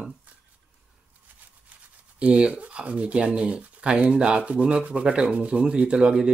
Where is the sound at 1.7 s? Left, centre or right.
Right.